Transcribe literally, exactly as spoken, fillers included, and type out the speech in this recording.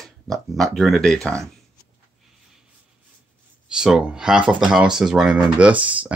Not, not during the daytime. So half of the house is running on this.